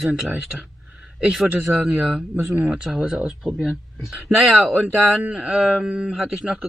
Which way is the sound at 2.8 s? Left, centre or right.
Centre.